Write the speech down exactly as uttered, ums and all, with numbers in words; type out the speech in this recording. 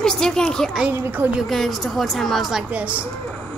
Still can't. I need to record you again because the whole time I was like this.